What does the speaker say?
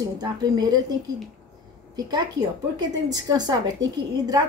Tá? Primeiro ele tem que ficar aqui, ó. Por que tem que descansar, Beth? Tem que hidratar.